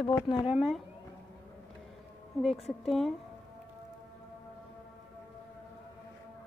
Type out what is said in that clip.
बहुत नरम है, देख सकते हैं।